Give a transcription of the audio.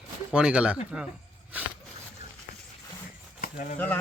પોણી કલાક. હા.